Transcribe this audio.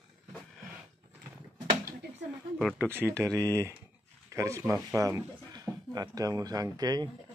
Produksi dari Kharisma Farm. Ada Musang King.